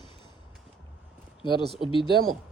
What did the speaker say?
Зараз обійдемо.